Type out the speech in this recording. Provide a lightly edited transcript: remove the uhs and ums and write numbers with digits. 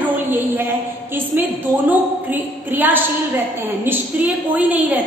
Role यही है कि इसमें दोनों क्रियाशील रहते हैं, निष्क्रिय कोई नहीं रहता।